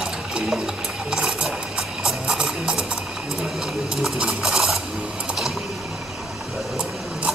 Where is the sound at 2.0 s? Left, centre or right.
Centre.